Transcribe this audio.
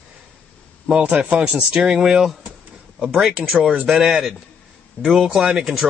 Multi-function steering wheel. A brake controller has been added. Dual climate control.